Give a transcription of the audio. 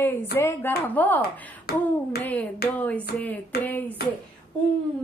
E, agora vou. 1 E, 2 E, 3 E, 1.